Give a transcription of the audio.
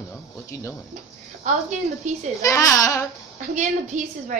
No, what you doing? I was getting the pieces. I'm getting the pieces right.